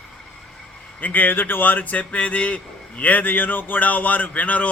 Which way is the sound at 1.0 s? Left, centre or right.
Left.